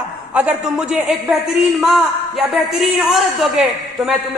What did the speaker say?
अगर तुम मुझे एक बेहतरीन माँ या बेहतरीन औरत दोगे तो मैं तुम्हें।